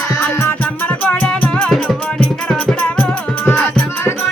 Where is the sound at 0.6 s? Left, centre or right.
Left.